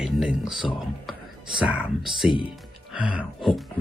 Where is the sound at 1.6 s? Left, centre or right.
Centre.